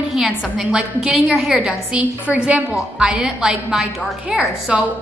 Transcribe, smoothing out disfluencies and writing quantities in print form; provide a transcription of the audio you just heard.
Enhance something like getting your hair done. See, for example, I didn't like my dark hair, so